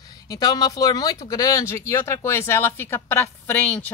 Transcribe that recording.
Então é uma flor muito grande e outra coisa, ela fica pra frente.